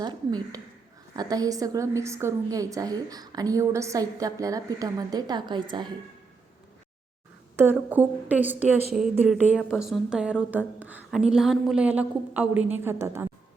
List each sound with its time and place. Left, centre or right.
0.0 s a woman's voice: centre
7.5 s a woman's voice: centre